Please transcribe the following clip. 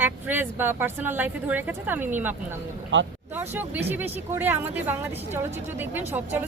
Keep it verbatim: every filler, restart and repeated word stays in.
Actress বা personal লাইফে ধরে রেখেছে, তো আমি মিম আপুর নাম নেব। দর্শক বেশি বেশি করে আমাদের বাংলাদেশি চলচ্চিত্র দেখবেন, সব চলচ্চিত্র।